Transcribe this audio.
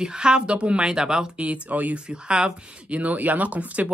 You have double mind about it, or if you have, you know, you are not comfortable.